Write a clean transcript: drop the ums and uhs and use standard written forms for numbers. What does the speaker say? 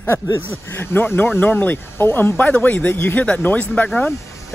This normally, oh, by the way, that you hear that noise in the background?